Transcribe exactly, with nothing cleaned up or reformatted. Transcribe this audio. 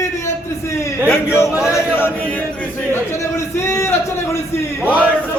ನಿಯಂತ್ರಿಸಿ. Dengue malaria ನಿಯಂತ್ರಿಸಿ. ರಚನೆಗೊಳಿಸಿ, ರಚನೆಗೊಳಿಸಿ. Ward.